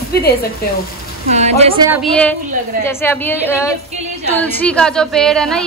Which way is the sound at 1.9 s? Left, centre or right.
Centre.